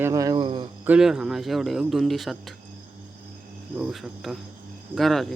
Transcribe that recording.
याला कलर हाणायचं एवढं एक दोन दिवसात. बघू शकता, गराज.